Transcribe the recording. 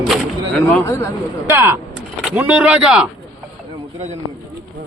வேணுமா? 300 ரூபாய்க்கா?